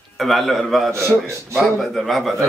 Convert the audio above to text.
معلم أنا ما بقدر، ما بقدر، ما بقدر.